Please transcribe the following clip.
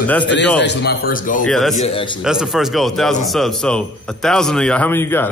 That's the goal. Actually my first goal. Yeah, that's the first goal, 1,000 subs. So 1,000 of y'all. How many you got?